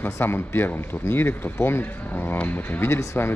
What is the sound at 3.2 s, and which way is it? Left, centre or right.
Speech, left.